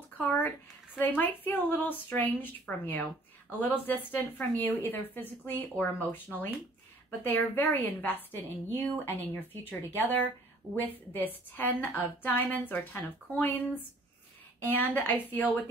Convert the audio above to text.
Card. So they might feel a little estranged from you, a little distant from you, either physically or emotionally, but they are very invested in you and in your future together with this 10 of diamonds or 10 of coins. And I feel with